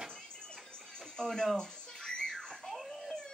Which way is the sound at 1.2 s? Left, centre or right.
Centre.